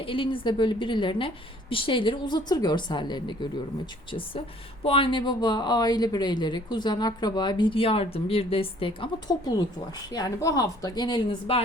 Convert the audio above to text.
Elinizle böyle birilerine bir şeyleri uzatır görsellerini görüyorum açıkçası. Bu anne baba, aile bireyleri, kuzen, akraba bir yardım, bir destek ama topluluk var. Yani bu hafta geneliniz belki